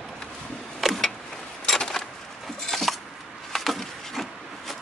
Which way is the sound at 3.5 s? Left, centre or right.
Centre.